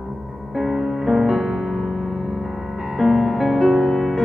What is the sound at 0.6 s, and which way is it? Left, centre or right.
Music, centre.